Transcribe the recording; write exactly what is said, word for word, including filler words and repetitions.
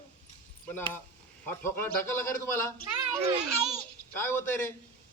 पण हा हा ठोकळा ढकलला का रे तुम्हाला? काय होतंय रे?